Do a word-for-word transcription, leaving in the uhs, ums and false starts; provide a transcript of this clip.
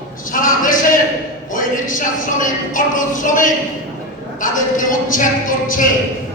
সারা দেশের ওই রিক্সা শ্রমিক, অটো শ্রমিক তাদেরকে উচ্ছেদ করছে।